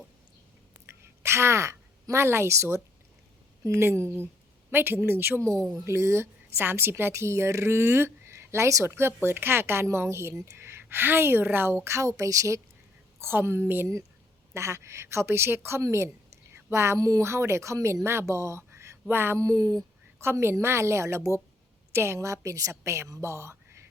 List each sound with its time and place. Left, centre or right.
0.9 s a sound: right
3.6 s a woman's voice: right
13.1 s a woman's voice: right
19.4 s speech: right
20.1 s a woman's voice: right